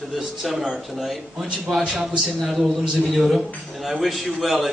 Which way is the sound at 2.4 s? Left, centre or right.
Centre.